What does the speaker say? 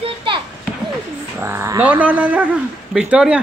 No, no, no, no, no. Victoria.